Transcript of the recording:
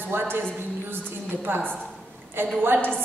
What has been used in the past and what is.